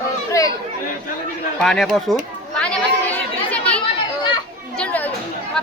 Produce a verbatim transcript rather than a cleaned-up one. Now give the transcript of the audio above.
प्रयोग. पाण्यापासून. पाण्यापासून इलेक्ट्रिसिटी जनरल.